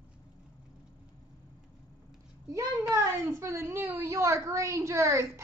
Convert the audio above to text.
Young Guns for the New York Rangers,